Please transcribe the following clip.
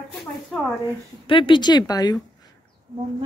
Acum e soare. Pepi, ce-i paiul?